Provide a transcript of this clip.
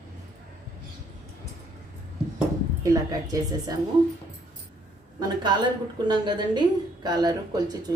ఇలా కట్ చేసేసాము. మనం కాలర్ కుట్టుకున్నాం కదండి, కాలరు కొలిచి.